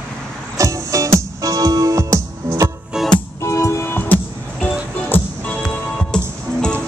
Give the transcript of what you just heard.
(no speech)